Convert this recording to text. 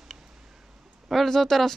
Ale to teraz.